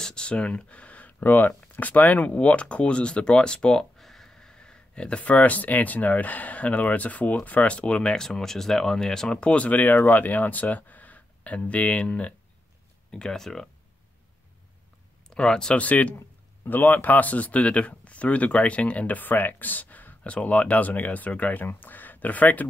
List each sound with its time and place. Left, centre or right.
0.0 s speech: centre
15.2 s speech: centre
15.8 s speech: left